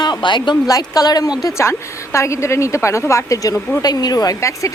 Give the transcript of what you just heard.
একদম লাইট কালারের মধ্যে চান তারা কিন্তু এটা নিতে পারেন, অথবা আর্টের জন্য পুরোটাই mirror work. Back side.